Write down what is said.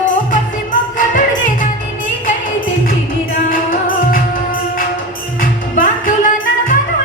పసి మొక్క తొడిగేనని నీకై తెచ్చినిరా. బంతుల నడమను.